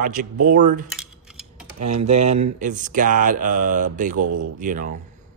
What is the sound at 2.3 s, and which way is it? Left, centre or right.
A man's voice, centre.